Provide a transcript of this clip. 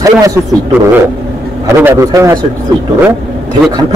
사용하실 수 있도록, 바로바로 사용하실 수 있도록 되게 간편.